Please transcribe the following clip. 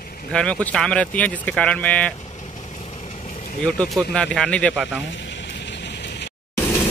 घर में कुछ काम रहती है जिसके कारण मैं यूट्यूब को उतना ध्यान नहीं दे पाता हूँ।